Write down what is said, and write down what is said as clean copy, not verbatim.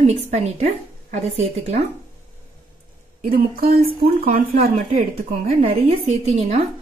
Mix பண்ணிட்டு அதை சேர்த்துக்கலாம். இது 3/4 ஸ்பூன் கார்ன்ஃப்ளவர் மட்டும் எடுத்துக்கோங்க. நிறைய சேர்த்தீங்கன்னா